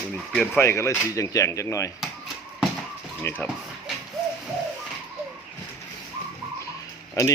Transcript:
มื้อนี้เปลี่ยนไฟก็เลยสีแจ้งๆ จักหน่อย นี่ครับ